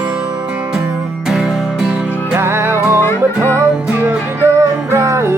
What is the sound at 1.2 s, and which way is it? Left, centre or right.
Music, centre.